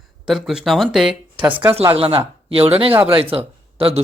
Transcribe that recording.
तर कृष्णा म्हणते, ठसकाच लागला ना, एवढं नाही घाबरायचं. तर.